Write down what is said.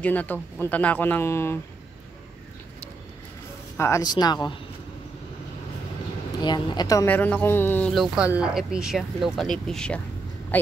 Na to. Punta na ako ng aalis na ako. Ayan. Ito, meron akong local Episcia. Local Episcia. Ay,